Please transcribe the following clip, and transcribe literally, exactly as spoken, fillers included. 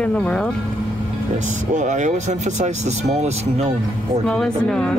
In the world? Yes. Well, I always emphasize the smallest known orchid. Smallest known.